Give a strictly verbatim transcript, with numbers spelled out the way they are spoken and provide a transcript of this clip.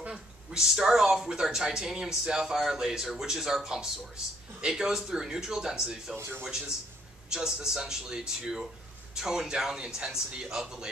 We start off with our titanium sapphire laser, which is our pump source. It goes through a neutral density filter, which is just essentially to tone down the intensity of the laser.